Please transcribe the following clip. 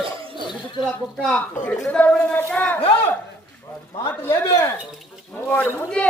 వినిపించరా కుక్క? మాటలేమే. వాడు ముందే.